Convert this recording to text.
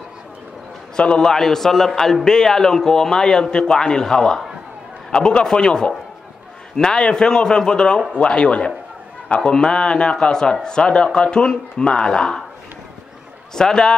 Sallallahu alayhi wa sallam, ali bee ye a loŋ ko wa ma yantiqu anil hawa. A buka foɲo fo. Niŋ a ye feŋ wo feŋ fo doroŋ, wahiyoo le mu. A ko, ma naqasat sadaqatun mala. Sadaa.